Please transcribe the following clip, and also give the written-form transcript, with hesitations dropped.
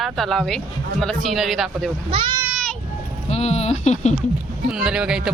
तलाव आहे. तुम्हाला सीनरी दाखवते बघा. सुंदर आहे बघा इथं.